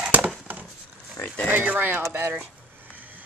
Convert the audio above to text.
Right there. You're running out of battery.